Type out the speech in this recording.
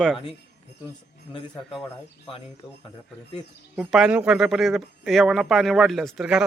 आणि इथून नदीसारखा वाडा आहे, पाणी इथं उखांड्यापर्यंत येतं. मग पाणी उखांड्यापर्यंत येवाना पाणी वाढलंच तर घरात.